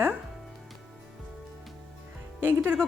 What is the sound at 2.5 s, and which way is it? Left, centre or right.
Speech, right.